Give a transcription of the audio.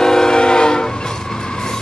(no speech)